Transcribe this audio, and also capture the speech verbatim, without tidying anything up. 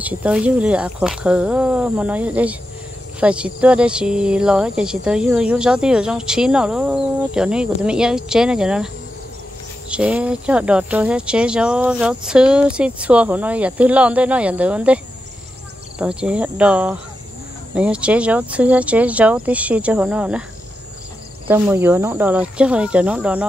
Chỉ tôi yêu là à khó khở mà nói đây phải chỉ tôi đây chỉ lo cho chỉ tôi yêu yêu giáo thì trong chín nó đó chỗ này của tôi mình yêu chế nó cho nó chế cho đọt rồi hết chế rau rau thứ xí chua của nó giờ thứ lon đây nó giờ được đây tao chế đò này chế rau thứ hết chế rau tí xí cho nó nè tao mà vừa nó đò là chơi cho nó đò nó.